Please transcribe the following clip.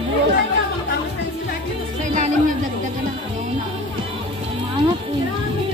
Sa ilalim niya dagdagan ng ano na. Maangat eh.